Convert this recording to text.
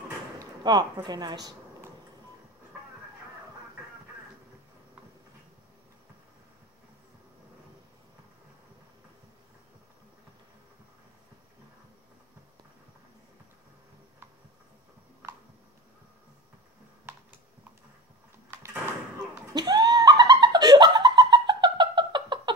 Oh, okay, nice.